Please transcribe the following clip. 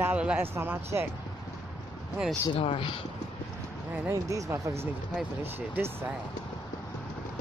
Last time I checked. Man, this shit hard. Man, these motherfuckers need to pay for this shit. This sad.